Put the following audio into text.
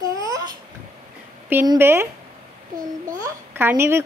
பின்பு கனிவு.